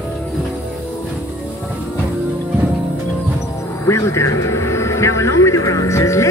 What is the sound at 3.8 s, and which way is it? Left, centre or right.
Vehicle, left.